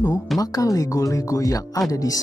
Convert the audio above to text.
Maka Lego-Lego yang ada di